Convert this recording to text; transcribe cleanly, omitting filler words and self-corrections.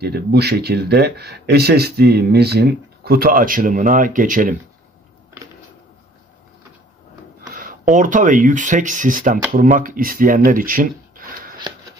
Bu şekilde SSD'mizin kutu açılımına geçelim. Orta ve yüksek sistem kurmak isteyenler için.